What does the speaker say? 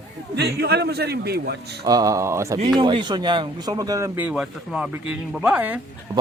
Di, yung alam mo sir, yung Baywatch. Oo, sa Baywatch. Yun yung reason niya. Gusto ko magkaroon ng Baywatch, tapos mga bikining babae.